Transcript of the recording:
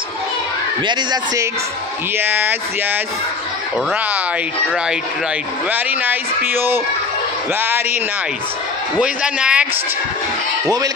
Where is the 6? Yes, yes. Right, right, right. Very nice, Pio. Very nice. Who is the next? Who will